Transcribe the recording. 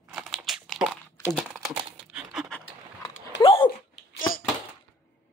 No!